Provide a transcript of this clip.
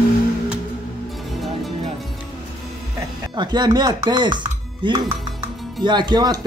Aqui é meia terça, viu? E aqui é uma